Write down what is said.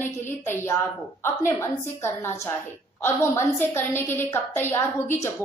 के लिए तैयार हो, अपने मन से करना चाहे। और वो मन से करने के लिए कब तैयार होगी? जब वो